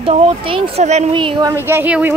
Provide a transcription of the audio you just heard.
The whole thing. So then when we get here, we